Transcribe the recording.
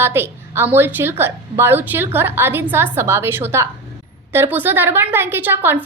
दाते, अमोल चिलकर, बाळू चिलकर आदींचा समावेश होता. तर पुसद अर्बन बँकेच्या.